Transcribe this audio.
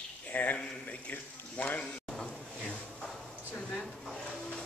And they get one. Here. Is there a map?